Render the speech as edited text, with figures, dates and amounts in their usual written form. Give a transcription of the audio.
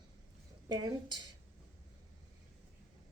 Pant.